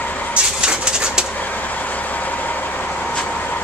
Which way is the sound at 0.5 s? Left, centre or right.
Centre.